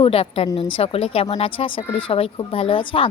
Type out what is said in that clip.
Good afternoon, সকলে কেমন আছে? আশা করি সবাই খুব ভালো আছে।